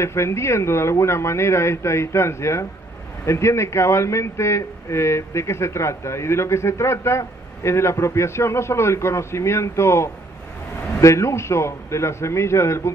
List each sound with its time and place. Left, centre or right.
0.0 s speech: left